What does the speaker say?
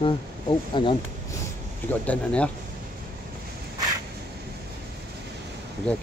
Oh, hang on. You've got a dent in there. I reckon.